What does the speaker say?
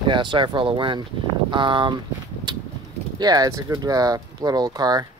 Yeah, sorry for all the wind. Yeah, it's a good little car.